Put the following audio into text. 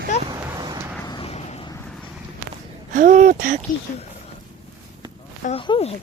તો હું થાકી ગયો. આ શું?